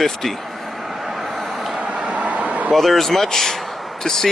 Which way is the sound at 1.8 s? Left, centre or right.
Right.